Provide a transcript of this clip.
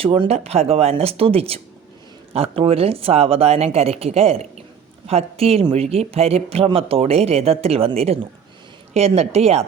കൊണ്ട് ഭഗവാനെ സ്തുതിച്ചു. അക്രൂരൻ സാവധാനം കരയ്ക്ക് കയറി. ഭക്തിയിൽ മുഴുകി പരിഭ്രമത്തോടെ രഥത്തിൽ വന്നിരുന്നു. എന്നിട്ട് യാത്ര.